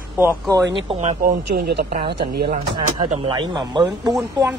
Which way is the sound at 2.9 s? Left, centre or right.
Right.